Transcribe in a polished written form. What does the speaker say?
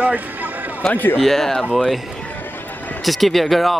Thank you. Yeah, boy. Just give you a good old